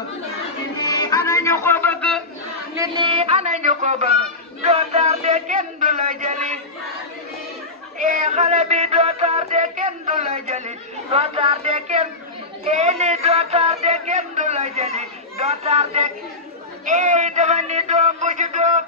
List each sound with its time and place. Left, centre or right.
0.7 s music: centre
2.7 s a sound: centre
8.0 s music: right
11.1 s a man's voice: centre